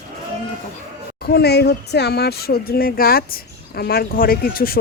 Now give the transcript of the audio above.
এখন এই হচ্ছে আমার সজনে গাছ। আমার ঘরে কিছু।